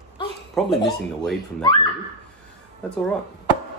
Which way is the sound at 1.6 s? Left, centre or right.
Centre.